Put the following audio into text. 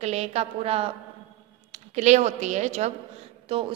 Clay का पूरा clay होती है जब, तो।